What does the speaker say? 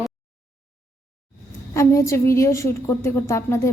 আমি হচ্ছে video shoot করতে করতে আপনাদের।